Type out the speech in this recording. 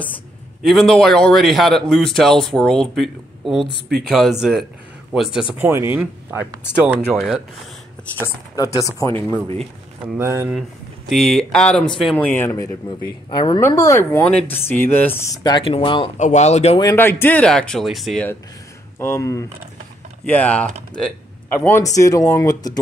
Even though I already had it lose to Elseworlds because it was disappointing, I still enjoy it. It's just a disappointing movie. And then the Addams Family animated movie. I remember I wanted to see this back in a while ago, and I did actually see it. Yeah, I wanted to see it along with the